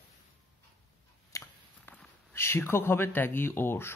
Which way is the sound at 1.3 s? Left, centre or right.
Left.